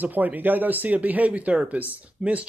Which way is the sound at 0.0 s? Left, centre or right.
Right.